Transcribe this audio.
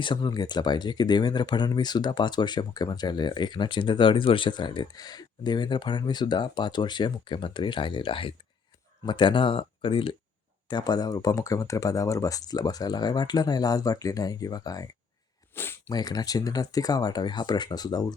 समजून घेतलं पाहिजे की देवेंद्र फडणवीससुद्धा 5 वर्ष मुख्यमंत्री राहिले. एकनाथ शिंदे तर 2.5 वर्षच राहिलेत. देवेंद्र फडणवीससुद्धा 5 वर्षे मुख्यमंत्री राहिलेले आहेत. मग त्यांना कधी त्या पदावर, उपमुख्यमंत्री पदावर बसायला काय वाटलं नाही, लाज वाटली नाही किंवा काय? मग एकनाथ शिंदेना ती का वाटावी हा प्रश्नसुद्धा उरतो.